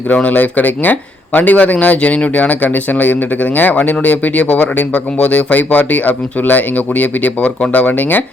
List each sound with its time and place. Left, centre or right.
0.3 s speech: left
3.6 s speech: left
7.7 s speech: left